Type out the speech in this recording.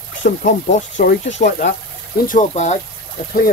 Some compost, sorry, just like that, into a bag, a clear